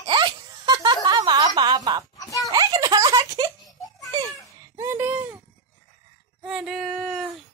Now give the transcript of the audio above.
Maaf, maaf, maaf. Kena lagi. Aduh. Aduh.